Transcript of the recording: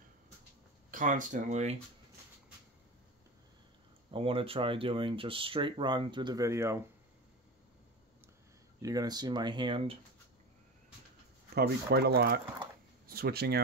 Constantly. I want to try doing just straight run through the video. You're going to see my hand probably quite a lot, switching out.